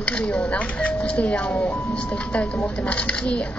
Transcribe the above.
きるようなご提案をしていきたいと思ってますし。